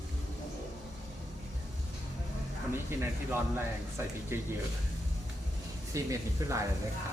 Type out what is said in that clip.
วันนี้กินอะไรที่ร้อนแรงใส่พริกเยอะๆซีเมนต์นี่คือลายอะไรเลยค่ะ